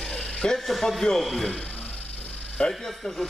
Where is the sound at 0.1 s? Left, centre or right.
Left.